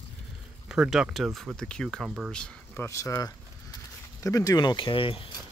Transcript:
productive with the cucumbers, but they've been doing okay.